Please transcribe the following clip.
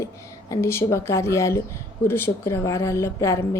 అన్ని శుభకార్యాలు గురు శుక్రవారాల్లో ప్రారంభించాలి.